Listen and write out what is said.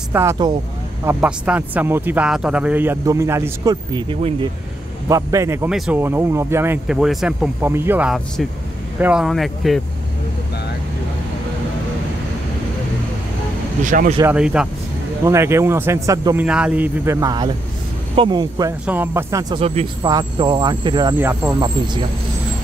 Stato abbastanza motivato ad avere gli addominali scolpiti, quindi va bene come sono. Uno ovviamente vuole sempre un po' migliorarsi, però non è che, diciamoci la verità, non è che uno senza addominali vive male. Comunque sono abbastanza soddisfatto anche della mia forma fisica.